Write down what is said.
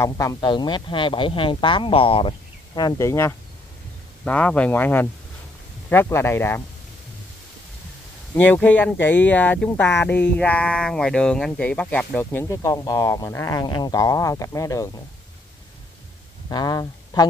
Tầm từ mét 27 28 bò rồi các anh chị nha. Đó, về ngoại hình rất là đầy đặn. Nhiều khi anh chị chúng ta đi ra ngoài đường, anh chị bắt gặp được những cái con bò mà nó ăn cỏ ở cặp mé đường nữa. Đó, thân.